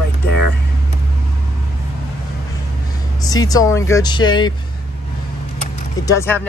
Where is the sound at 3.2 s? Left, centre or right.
Centre.